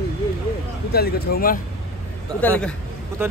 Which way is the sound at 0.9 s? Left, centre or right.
Left.